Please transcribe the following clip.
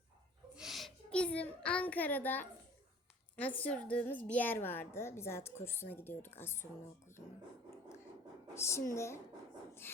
Bizim Ankara'da at sürdüğümüz bir yer vardı. Biz at kursuna gidiyorduk, at sürme okuluna. Şimdi.